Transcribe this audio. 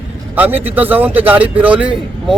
आम्ही तिथं जाऊन ते गाडी फिरवली.